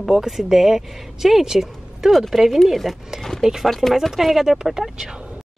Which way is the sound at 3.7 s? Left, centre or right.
Centre.